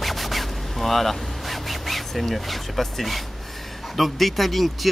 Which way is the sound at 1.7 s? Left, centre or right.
Centre.